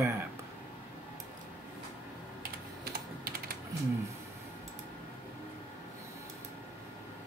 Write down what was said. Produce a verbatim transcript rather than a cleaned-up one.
Crap. Hmm.